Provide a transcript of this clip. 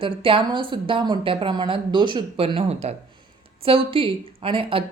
तर त्यामुळं सुद्धा मोठ्या प्रमाणात दोष उत्पन्न होतात. चौथी आणि